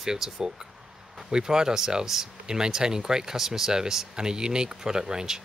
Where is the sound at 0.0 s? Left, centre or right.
Centre.